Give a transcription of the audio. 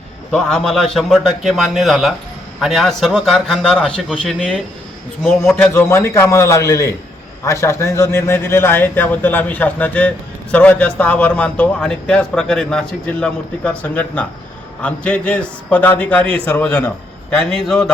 तो आम्हाला 100% मान्य झाला आणि आज सर्व कारखानदार अशी खुशीने मोठ्या जोमाने कामाला लागलेले आहे. आज शासनाने जो निर्णय दिलेला आहे त्याबद्दल आम्ही शासनाचे सर्वात जास्त आभार मानतो आणि त्याच प्रकारे नाशिक जिल्हा मूर्तिकार संघटना, आमचे जे पदाधिकारी सर्वजण, त्यांनी जो